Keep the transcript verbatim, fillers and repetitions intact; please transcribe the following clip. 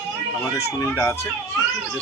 আমাদের সুনীলদা আছে। এদের।